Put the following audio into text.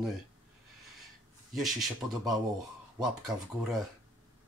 Jeśli się podobało, łapka w górę.